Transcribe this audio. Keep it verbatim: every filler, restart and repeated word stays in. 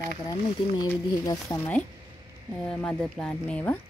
කරන්න. ඉතින් මේ විදිහේ ගස් තමයි මදර් ප්ලාන්ට් මේවා.